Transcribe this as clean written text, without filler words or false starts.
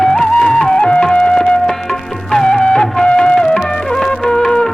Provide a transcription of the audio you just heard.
(no speech)